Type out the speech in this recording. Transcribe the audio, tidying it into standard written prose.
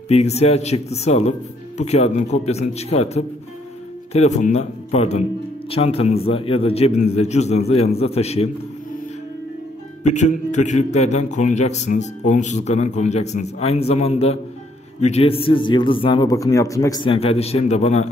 Bilgisayar çıktısı alıp bu kağıdın kopyasını çıkartıp telefonuna, pardon, çantanıza ya da cebinize, cüzdanınıza, yanınıza taşıyın. Bütün kötülüklerden korunacaksınız, olumsuzluklardan korunacaksınız. Aynı zamanda ücretsiz yıldızname bakımı yaptırmak isteyen kardeşlerim de bana